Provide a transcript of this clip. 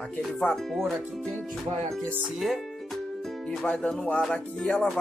Aquele vapor aqui quente vai aquecer e vai dando ar aqui, ela vai.